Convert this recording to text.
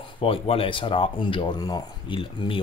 Poi quale sarà un giorno il mio.